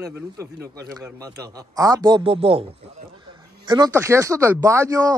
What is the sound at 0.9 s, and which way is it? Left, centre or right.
Speech, centre.